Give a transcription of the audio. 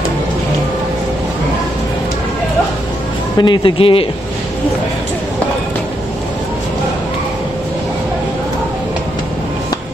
We need to get.